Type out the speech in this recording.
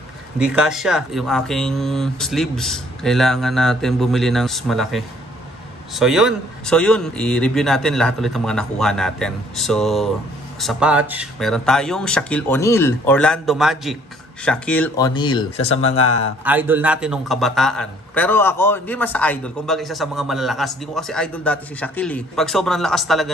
Hindi kasya yung aking sleeves. Kailangan natin bumili ng mas malaki. So yun, i-review natin lahat ulit ng mga nakuha natin. So sa patch, meron tayong Shaquille O'Neal, Orlando Magic. Shaquille O'Neal, isa sa mga idol natin nung kabataan. Pero ako, hindi mas sa idol, kumbaga isa sa mga malalakas. Hindi ko kasi idol dati si Shaquille eh. Pag sobrang lakas talaga.